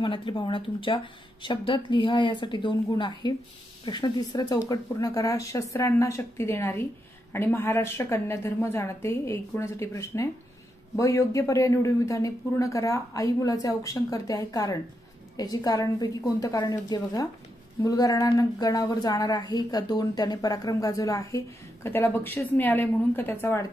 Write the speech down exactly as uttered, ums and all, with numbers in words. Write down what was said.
मनातील भावना तुमच्या शब्दात लिहा, यासाठी दोन गुण आहे. प्रश्न तिसरा, चौकट पूर्ण करा. शस्त्रांना शक्ती देणारी आणि महाराष्ट्र कन्या धर्म जाणते, एक गुणासाठी प्रश्न आहे. ब योग्य पर्याय निवडून विधाने पूर्ण करा. आई मुलाचे औक्षण करते आहे कारण, याची कारणपैकी कोणतं कारण योग्य बघा. मुलगा रणांगणावर जाणार आहे का, दोन त्याने पराक्रम गाजवला आहे का, त्याला बक्षीस मिळाले म्हणून का, त्याचा वाढ.